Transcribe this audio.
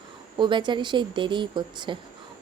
ও বেচারি সেই দেরিই করছে।